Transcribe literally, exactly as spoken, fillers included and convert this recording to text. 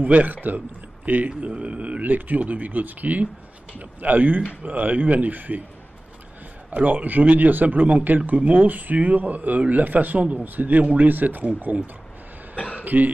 Ouverte et euh, lecture de Vygotsky a eu, a eu un effet. Alors, je vais dire simplement quelques mots sur euh, la façon dont s'est déroulée cette rencontre, qui